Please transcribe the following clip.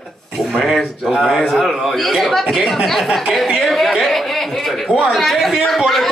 Un mes, 2 meses. I don't know. ¿Qué tiempo? ¿Qué? Juan, ¿qué tiempo le